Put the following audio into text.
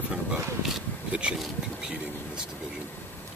Different about pitching and competing in this division?